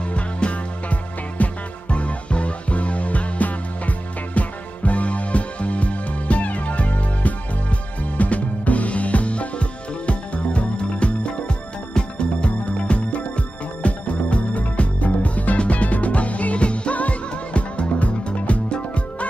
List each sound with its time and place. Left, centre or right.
0.1 s music: left